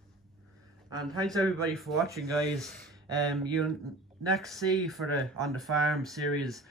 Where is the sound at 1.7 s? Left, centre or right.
Centre.